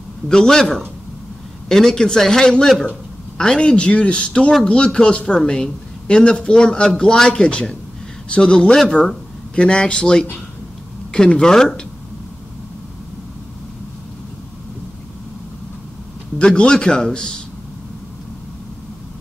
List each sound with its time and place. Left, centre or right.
0.3 s a man's voice: centre
16.3 s a man's voice: centre